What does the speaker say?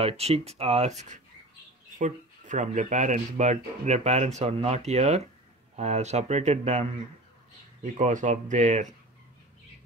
Chicks ask food from the parents, but their parents are not here. I have separated them because of their.